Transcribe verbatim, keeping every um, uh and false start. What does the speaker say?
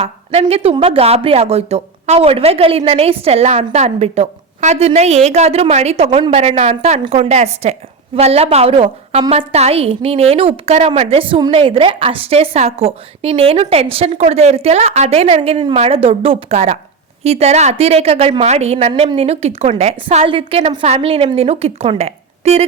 ನನಗೆ ತುಂಬ ಗಾಬರಿ ಆಗೋಯ್ತು, ಆ ಒಡವೆಗಳಿಂದನೇ ಇಷ್ಟೆಲ್ಲ ಅಂತ ಅಂದ್ಬಿಟ್ಟು. ಅದನ್ನ ಹೇಗಾದ್ರೂ ಮಾಡಿ ತಗೊಂಡ್ ಬರೋಣ ಅಂತ ಅನ್ಕೊಂಡೆ ಅಷ್ಟೆ. ವಲ್ಲಭ ಅವರು, ಅಮ್ಮ ತಾಯಿ, ನೀನೇನು ಉಪಕಾರ ಮಾಡದೆ ಸುಮ್ಮನೆ ಇದ್ರೆ ಅಷ್ಟೇ ಸಾಕು, ನೀನೇನು ಟೆನ್ಷನ್ ಕೊಡದೆ ಇರ್ತೀಯಲ್ಲ, ಅದೇ ನನಗೆ ನೀನು ಮಾಡೋ ದೊಡ್ಡ ಉಪಕಾರ. ಈ ಥರ ಅತಿರೇಕಗಳು ಮಾಡಿ ನನ್ನ ನೆಮ್ಮದಿನೂ ಕಿತ್ಕೊಂಡೆ, ಸಾಲ್ದಿದ್ಕೆ ನಮ್ಮ ಫ್ಯಾಮಿಲಿ ನೆಮ್ಮದಿನೂ ಕಿತ್ಕೊಂಡೆ. ತಿರ್ಗಾ.